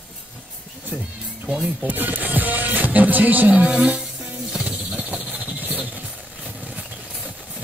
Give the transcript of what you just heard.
6, 24. Invitation.